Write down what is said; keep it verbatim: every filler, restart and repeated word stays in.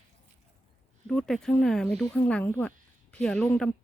ดูแต่ข้างหน้าไม่ดูข้างหลังด้วย เพียลงดำ